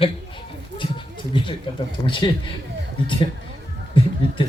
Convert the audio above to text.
두 개를 갖다 동시에 밑에.